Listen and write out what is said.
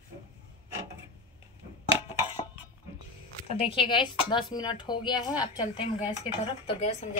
तो देखिए gas 10 minute हो गया है। अब चलते हैं हम गैस की तरफ। तो गैस हम